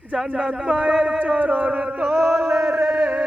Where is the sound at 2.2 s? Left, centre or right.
Centre.